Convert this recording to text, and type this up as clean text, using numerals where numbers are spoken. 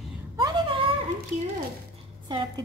Ah, diba? Ang cute. Sarap.